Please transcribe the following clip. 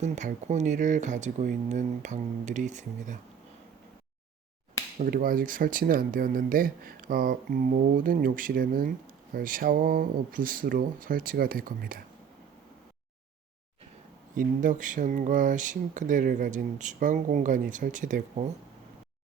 발코니를 가지고 있는 방들이 있습니다. 그리고 아직 설치는 안 되었는데 모든 욕실에는 샤워 부스로 설치가 될 겁니다. 인덕션과 싱크대를 가진 주방 공간이 설치되고.